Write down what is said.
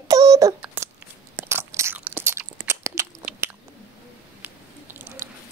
Tudo.